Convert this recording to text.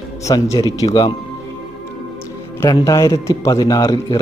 സഞ്ചരിക്കുക. 2016-ൽ.